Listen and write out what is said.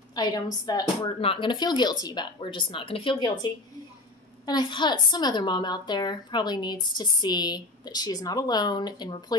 Items that we're not going to feel guilty about. We're just not going to feel guilty. And I thought some other mom out there probably needs to see that she's not alone in replacing.